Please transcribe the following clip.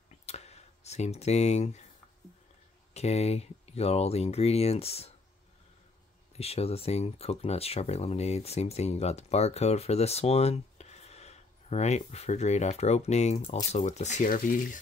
Same thing. Okay, you got all the ingredients. They show the thing, coconut strawberry lemonade. Same thing, you got the barcode for this one. All right, refrigerate after opening. Also with the CRV.